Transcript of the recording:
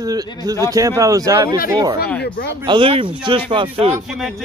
To the camp I was at before. I literally just brought food.